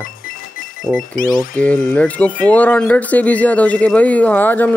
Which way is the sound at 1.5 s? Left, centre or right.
Centre.